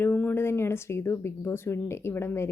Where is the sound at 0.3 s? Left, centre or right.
Left.